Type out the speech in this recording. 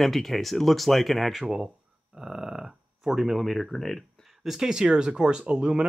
Empty case. It looks like an actual 40 millimeter grenade. This case here is, of course, aluminum.